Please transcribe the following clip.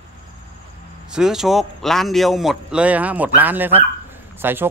ซื้อโช้คร้านเดียวหมดเลยฮะหมดร้านเลยครับ ใส่โช้ค